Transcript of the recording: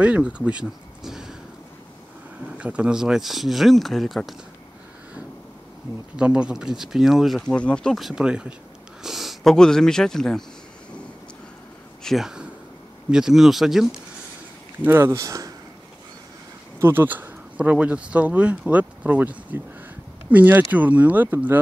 Поедем, как обычно. Как она называется? Снежинка или как это? Вот, туда можно, в принципе, не на лыжах, можно на автобусе проехать. Погода замечательная. Вообще, где-то -1 градус. Тут вот проводят столбы, лэп проводят такие миниатюрные лэпы для